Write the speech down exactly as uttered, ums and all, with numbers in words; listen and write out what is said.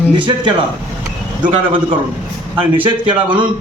निषेध केला दुकानं बंद करून आणि निषेध केला म्हणून.